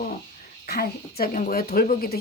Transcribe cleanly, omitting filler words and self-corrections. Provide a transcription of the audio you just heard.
저기 뭐야 돌보기도.